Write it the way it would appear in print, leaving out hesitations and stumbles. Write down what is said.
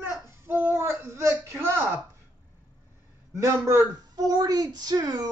For the Cup, numbered 42